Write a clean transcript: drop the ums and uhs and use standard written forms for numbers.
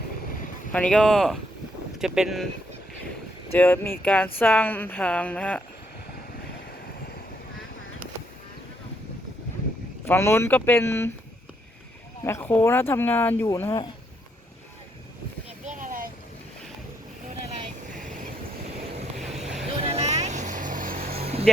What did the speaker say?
อันนี้ก็ จะเป็น จะมีการสร้างทางนะฮะ ฝั่งนู้นก็เป็น แมคโครนะทำงานอยู่นะฮะ เก็บเรื่องอะไร โดนอะไร โดนอะไร